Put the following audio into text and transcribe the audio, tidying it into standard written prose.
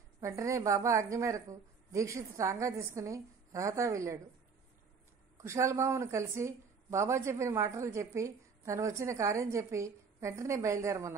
వెంటనే బాబా ఆజ్ఞ మేరకు దీక్షిత్ టాంగా తీసుకుని రహతా వెళ్ళాడు. కుశాల్ బాబును కలిసి బాబా చెప్పిన మాటలు చెప్పి తను వచ్చిన కార్యం చెప్పి వెంటనే బయలుదేరమన్నాడు.